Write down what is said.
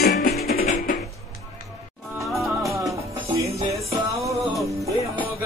ఏం చేస్తావో ఏమో.